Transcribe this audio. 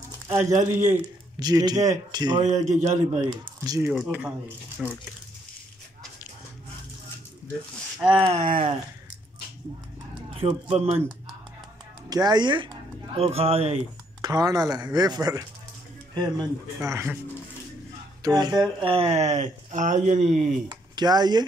जाली है। जी ठीक है। और ये जाली पर। जी ओके ओके। सुपरमैन क्या है ये? वो खा रही खान वाला है वेफर। फिर मन। हाँ। तो ये नहीं क्या है ये?